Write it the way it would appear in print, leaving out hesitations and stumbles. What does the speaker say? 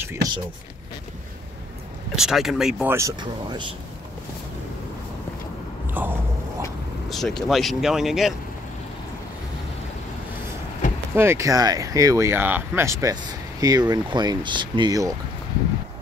For yourself. It's taken me by surprise. Oh, the circulation going again. Okay, here we are, Maspeth, here in Queens, New York.